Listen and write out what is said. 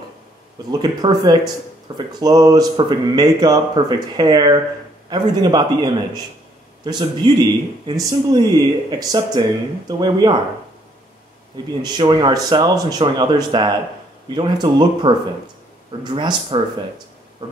With looking perfect, perfect clothes, perfect makeup, perfect hair, everything about the image. There's a beauty in simply accepting the way we are. Maybe in showing ourselves and showing others that we don't have to look perfect or dress perfect or